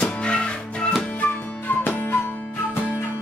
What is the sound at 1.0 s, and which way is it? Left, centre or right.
Music, left.